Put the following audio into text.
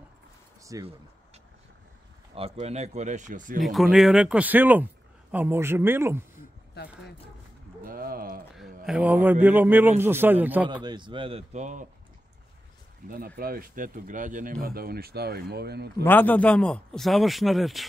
Sigurno. Ako je neko rešio silom... Niko nije rekao silom, ali može milom. Tako je. Da. Evo, ovo je bilo milom za sad, je li tako? Mora da izvede to, da napravi štetu građanima, da uništava imovinu. Mlada damo, završna reč.